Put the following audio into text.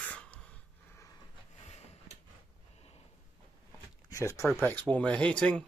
She has Propex warm air heating.